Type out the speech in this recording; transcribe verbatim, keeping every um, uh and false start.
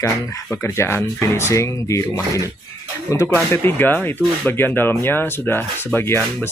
Pekerjaan finishing di rumah ini. Untuk lantai tiga itu bagian dalamnya sudah sebagian besar.